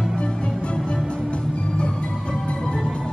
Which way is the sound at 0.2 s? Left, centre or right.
Left.